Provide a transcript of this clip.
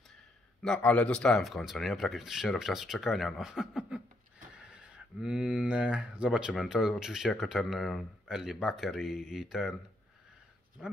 No, ale dostałem w końcu, nie? Praktycznie rok czasu czekania, no. Zobaczymy. To oczywiście jako ten early backer i ten.